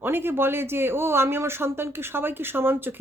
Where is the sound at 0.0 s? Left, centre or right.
Right.